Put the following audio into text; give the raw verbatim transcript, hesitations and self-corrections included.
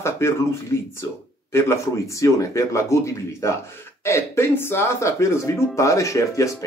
Per l'utilizzo, per la fruizione, per la godibilità, è pensata per sviluppare certi aspetti.